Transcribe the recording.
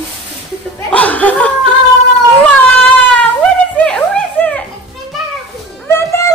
Wow! What is it? Who is it? It's Vanellope.